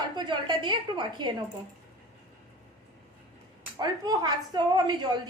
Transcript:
অল্প জলটা দিয়ে একটু মাখিয়ে নেবো। অল্প হাত সহ আমি জল।